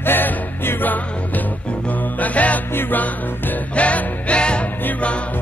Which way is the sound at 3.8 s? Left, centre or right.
Left.